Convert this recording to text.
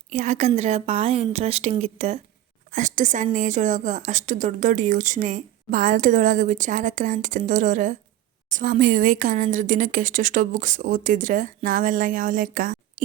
ಯಾಕಂದ್ರೆ ಭಾಳ ಇಂಟ್ರೆಸ್ಟಿಂಗ್ ಇತ್ತು. ಅಷ್ಟು ಸಣ್ಣ ಏಜ್ ಒಳಗೆ ಅಷ್ಟು ದೊಡ್ಡ ದೊಡ್ಡ ಯೋಚನೆ, ಭಾರತದೊಳಗೆ ವಿಚಾರ ಕ್ರಾಂತಿ ತಂದೋರವ್ರು. ಸ್ವಾಮಿ ವಿವೇಕಾನಂದರು ದಿನಕ್ಕೆ ಎಷ್ಟೆಷ್ಟೋ ಬುಕ್ಸ್ ಓದ್ತಿದ್ರು, ನಾವೆಲ್ಲ ಯಾವ ಲೆಕ್ಕ.